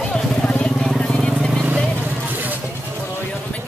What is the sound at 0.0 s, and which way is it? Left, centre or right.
Vehicle, centre.